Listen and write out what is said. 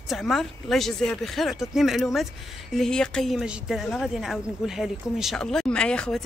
التعمار، الله يجازيها بخير، عطاتني معلومات اللي هي قيمة جدا، أنا غادي نعاود نقولها لكم ان شاء الله. معايا خواتاتي.